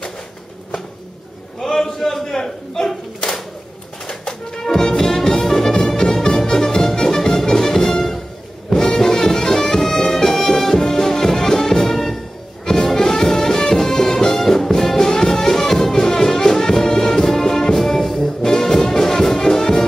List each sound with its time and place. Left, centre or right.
1.6 s a sound: centre
4.3 s music: left
18.2 s brass instrument: centre